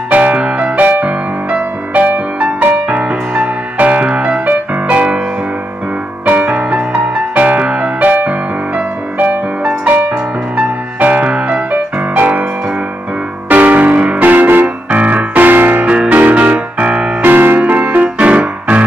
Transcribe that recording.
(no speech)